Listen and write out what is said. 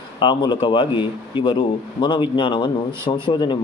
ಆ ಮೂಲಕವಾಗಿ ಇವರು ಮನೋವಿಜ್ಞಾನವನ್ನು ಸಂಶೋಧನೆ.